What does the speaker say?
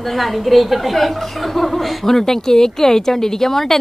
അനുഗ്രഹിക്കട്ടെ. മോനുട്ടൻ കേക്ക് കഴിച്ചോണ്ടിരിക്കുക. മോനുട്ടൻ.